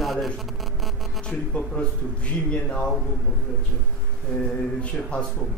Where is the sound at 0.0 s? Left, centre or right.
Centre.